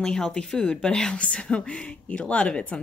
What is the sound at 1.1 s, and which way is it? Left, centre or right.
Speech, left.